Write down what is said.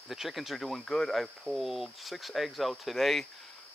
The chickens are doing good. I've pulled 6 eggs out today.